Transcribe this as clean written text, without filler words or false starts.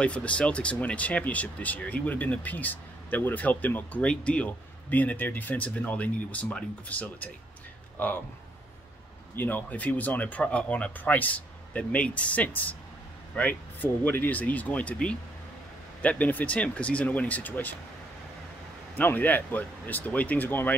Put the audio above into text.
Play for the Celtics and win a championship this year. He would have been the piece that would have helped them a great deal, being that they're defensive and all they needed was somebody who could facilitate. You know, if he was on a price that made sense, right, for what it is that he's going to be, that benefits him because he's in a winning situation. Not only that, but it's the way things are going right